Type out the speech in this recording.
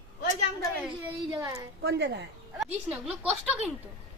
ওই জঙ্গলে। এই জায়গায়। কোন জায়গায়? দিস না, ওগুলো কষ্ট কিন্তু।